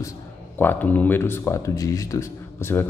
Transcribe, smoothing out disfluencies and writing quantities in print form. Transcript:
Quatro números, quatro dígitos. Você vai